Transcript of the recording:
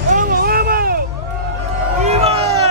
¡Vamos, vamos! ¡Viva!